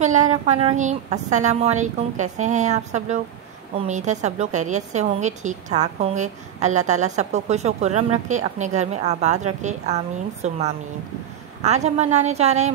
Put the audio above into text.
बिस्मिल्लाहिर्रहमानिर्रहीम। अस्सलामुअलैकुम। कैसे हैं आप सब लोग? उम्मीद है सब लोग खैरियत से होंगे, ठीक ठाक होंगे। अल्लाह ताला सबको खुश व खुर्रम रखे, अपने घर में आबाद रखे, आमीन सुम्मा आमीन। आज हम बनाने जा रहे हैं।